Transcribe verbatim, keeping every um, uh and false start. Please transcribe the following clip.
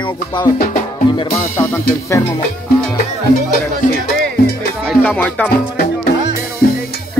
Ocupado y mi hermano está bastante enfermo, mo. Pero sí. Ahí estamos, ahí estamos.